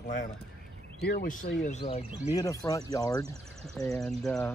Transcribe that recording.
Atlanta. Here we see is a Bermuda front yard, and